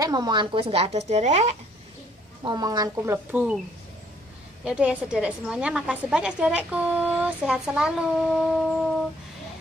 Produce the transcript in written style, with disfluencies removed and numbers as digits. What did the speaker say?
Momonganku wis nggak ada, sederek. Momonganku mlebu. Ya udah ya, sederek semuanya, makasih banyak sederekku. Sehat selalu.